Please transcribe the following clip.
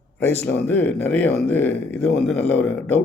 ரைஸில் வந்து நிறைய வந்து இதுவும் வந்து நல்ல ஒரு டவுட்.